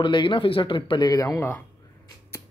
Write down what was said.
लेगी ना, फिर इसे ट्रिप पे लेके जाऊंगा।